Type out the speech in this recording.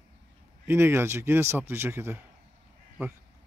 Yine gelecek, yine saplayacak hedef. Bak.